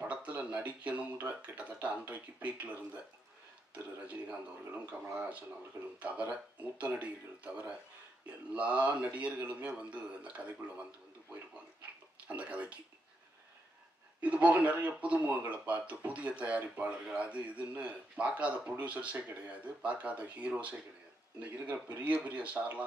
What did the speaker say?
படத்தில் நடிக்கணுன்ற கிட்டத்தட்ட அன்றைக்கு பீக்கில் இருந்த திரு ரஜினிகாந்த் அவர்களும் கமலஹாசன் அவர்களும் தவிர, மூத்த நடிகர்கள் தவிர எல்லா நடிகர்களுமே வந்து அந்த கதைக்குள்ளே வந்து வந்து போயிருப்பாங்க அந்த கதைக்கு. இது போக நிறைய புதுமுகங்களை பார்த்து புதிய தயாரிப்பாளர்கள் அது இதுன்னு பார்க்காத ப்ரொடியூசர்ஸே கிடையாது, பார்க்காத ஹீரோஸே கிடையாது. இன்றைக்கி இருக்கிற பெரிய பெரிய ஸ்டார்லாம்.